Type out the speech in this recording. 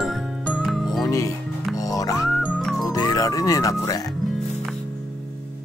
鬼、ほら、こでられねえな、これ。